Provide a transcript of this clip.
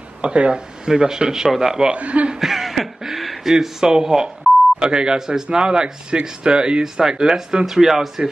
Okay, maybe I shouldn't show that, but it's so hot. Okay guys, so it's now like 6:30. It's like less than 3 hours till it